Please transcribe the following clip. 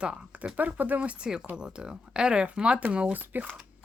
Так, тепер подивимось цією колодою. РФ матиме успіх.